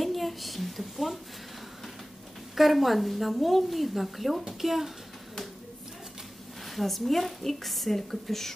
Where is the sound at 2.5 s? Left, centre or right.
Centre.